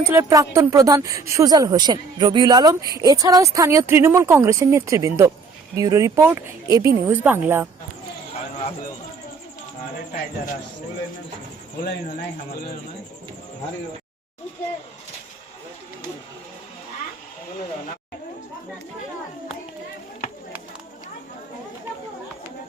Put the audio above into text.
অঞ্চলের প্রাক্তন প্রধান সুজাল হোসেন, রবিউল আলম, এছাড়াও স্থানীয় তৃণমূল কংগ্রেসের নেতৃবৃন্দ। Bureau report, AB news Bangla.